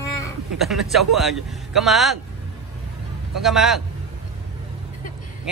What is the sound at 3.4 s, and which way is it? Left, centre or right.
Speech, centre.